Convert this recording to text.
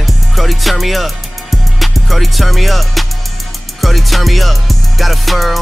Crody, turn me up. Crody, turn me up. Crody, turn me up. Got a fur.